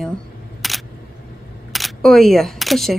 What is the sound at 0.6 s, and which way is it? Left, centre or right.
Single-lens reflex camera, centre.